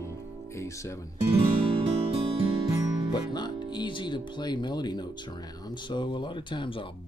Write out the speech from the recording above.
A7. But not easy to play melody notes around, so a lot of times I'll